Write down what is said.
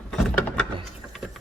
네.